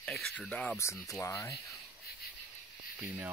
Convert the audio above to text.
Extra Dobsonfly. Female